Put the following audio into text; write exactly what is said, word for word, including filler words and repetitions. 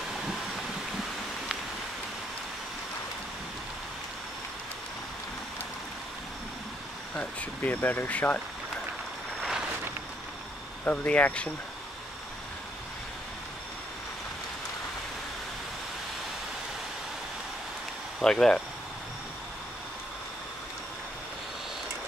That should be a better shot of the action. Like that.